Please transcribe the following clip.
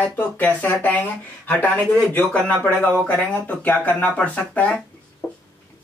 तो कैसे हटाएंगे, हटाने के लिए जो करना पड़ेगा वो करेंगे। तो क्या करना पड़ सकता है,